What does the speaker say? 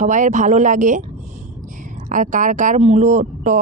সবাইয়ের ভালো লাগে। আর কার কার মূলো টক।